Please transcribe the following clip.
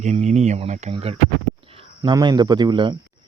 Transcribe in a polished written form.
என் இனிய வணக்கங்கள். நாம் இந்த பதிவில்.